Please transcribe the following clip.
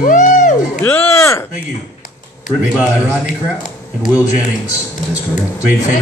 Woo! Yeah! Thank you. Written by Rodney Crowell and Will Jennings. That is correct. Made famous.